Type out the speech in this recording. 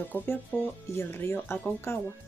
Copiapó y el río Aconcagua.